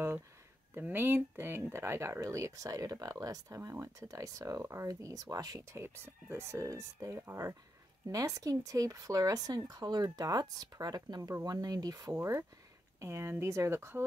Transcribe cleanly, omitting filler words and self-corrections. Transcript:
The main thing that I got really excited about last time I went to Daiso are these washi tapes. They are masking tape fluorescent color dots, product number 194. And these are the colors.